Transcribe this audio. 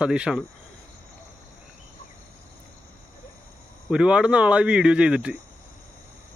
സതീഷാണ്. ഒരുപാട് നാളായി വീഡിയോ ചെയ്തിട്ട്.